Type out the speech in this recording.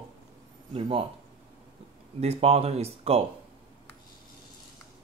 Remote. This button is go.